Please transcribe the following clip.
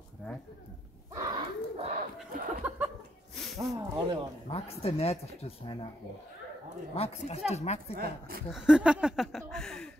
Орё орё. Макстай найз болчихвол сайн аа. Макс гарчиж Максыг.